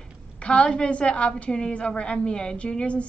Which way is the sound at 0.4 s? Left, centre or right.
Left.